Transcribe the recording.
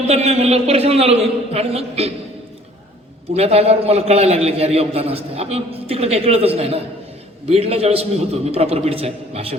योगदान नाही म्हणल्यावर परेशान झालो मी. आणि मग पुण्यात आल्यावर मला कळायला लागलं की यार, योगदान असतं. आपल्याला तिकडे काही कळतच नाही ना. बीडला ज्यावेळेस मी होतो, मी प्रॉपर बीडचा आहे, भाषा.